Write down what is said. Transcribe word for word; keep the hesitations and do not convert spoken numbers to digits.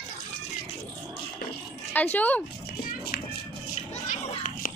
Anshu.